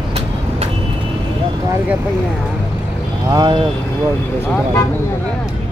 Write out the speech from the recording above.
Car के पहिए हैं। हाँ वो।